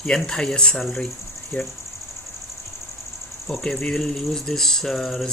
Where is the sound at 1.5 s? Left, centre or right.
Left.